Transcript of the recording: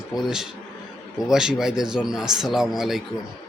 প্রবাসী ভাইদের জন্য আসসালামু আলাইকুম।